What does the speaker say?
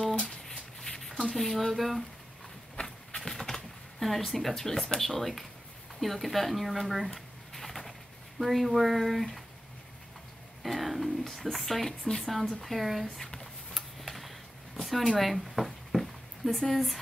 Company logo. And I just think that's really special. Like, you look at that and you remember where you were and the sights and sounds of Paris. So anyway, this is